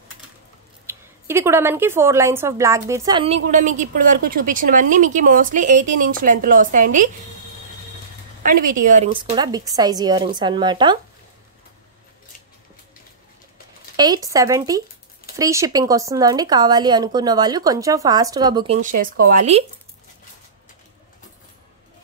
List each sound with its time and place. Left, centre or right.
0.8 s speech: centre
3.3 s speech: right
8.5 s speech: right
13.9 s speech: centre